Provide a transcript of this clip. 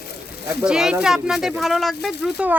যেটা আপনাদের ভালো লাগবে দ্রুত।